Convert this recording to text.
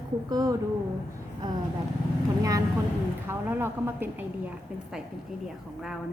Google ดู แบบผลงานคนอื่นเขาแล้วเราก็มาเป็นไอเดียเป็นใส่เป็นไอเดียของเรา